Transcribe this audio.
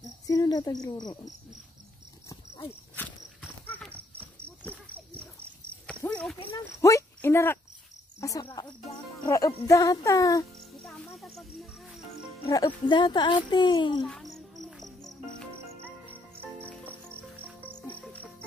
Sino data gruro? Ay. Huy, okay na. Huy, inarak. Asa raep data. Raep data, ate.